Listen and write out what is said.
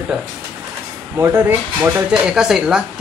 Motor आहे, मोटरच्या एका साईडला.